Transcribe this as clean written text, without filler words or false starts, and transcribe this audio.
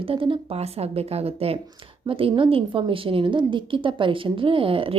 ಅದನ್ನು ಪಾಸ್ ಆಗಬೇಕಾಗುತ್ತೆ. ಮತ್ತು ಇನ್ನೊಂದು ಇನ್ಫಾರ್ಮೇಷನ್ ಏನಂದರೆ, ಲಿಖಿತ ಪರೀಕ್ಷೆ ಅಂದರೆ.